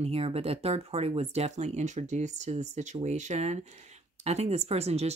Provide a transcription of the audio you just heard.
Here, but the third party was definitely introduced to the situation. I think this person just